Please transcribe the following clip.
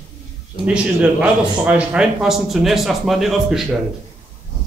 Nicht in den Altersbereich reinpassen, zunächst erstmal nicht aufgestellt.